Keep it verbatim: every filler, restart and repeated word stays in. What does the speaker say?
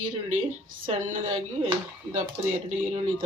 ಈರುಳ್ಳಿ ಸಣ್ಣದಾಗಿ ದಪ್ಪದ ಎರಡು ಈರುಳ್ಳಿ.